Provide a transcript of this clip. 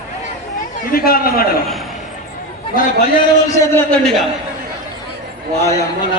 ఇది కాళ్ళ మండలం. మరి బయ్యారం వాళ్ళు చేతులు ఎత్తండిగా. వాయమ్మ.